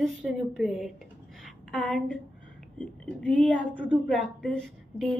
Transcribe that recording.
This when you play it, and we have to do practice daily.